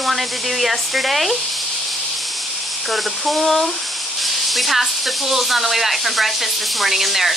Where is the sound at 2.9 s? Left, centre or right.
Centre.